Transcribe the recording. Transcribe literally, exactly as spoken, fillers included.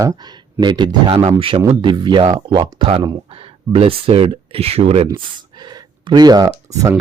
నేటి ధ్యానాంశము దివ్య వాగ్దానము, blessed assurance. ప్రియ సంఘ.